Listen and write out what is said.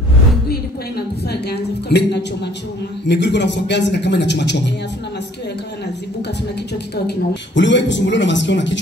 Miguu ilikuwa inakufa ganzi, kama inachoma choma. Miguu ilikuwa inakufa ganzi na kama inachoma choma. Afu na masikio yakawa yanazibuka, afu na kichwa kikawa kinauma. Uliwahi kusumbuliwa na masikio na kichwa?